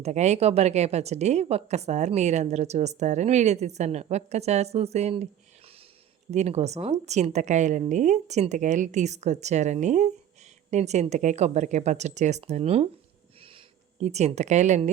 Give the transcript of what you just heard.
చింతకాయ కొబ్బరికాయ పచ్చడి ఒక్కసారి మీరందరూ చూస్తారని వీడియో తీస్తాను. ఒక్కసారి చూసేయండి. దీనికోసం చింతకాయలండి, చింతకాయలు తీసుకొచ్చారని నేను చింతకాయ కొబ్బరికాయ పచ్చడి చేస్తున్నాను. ఈ చింతకాయలండి.